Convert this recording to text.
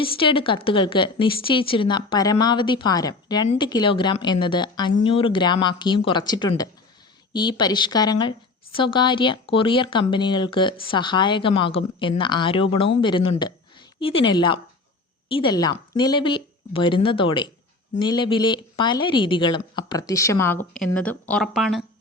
Registered കത്തുകൾക്ക് നിശ്ചയിച്ചിരുന്ന പരമാവധി ഭാരം 2 കിലോഗ്രാം എന്നത് 500 ഗ്രാമാക്കിയും കുറച്ചിട്ടുണ്ട്. ഈ പരിഷ്കാരങ്ങൾ സ്വകാര്യ കൊറിയർ കമ്പനികൾക്ക് സഹായകമാകും എന്ന ആരോപണവും വരുന്നുണ്ട്. ഇതെല്ലാം നിലവിൽ വരുന്നതോടെ നിലവിലെ പല രീതികളും അപ്രത്യക്ഷമാകും എന്നതും ഉറപ്പാണ്.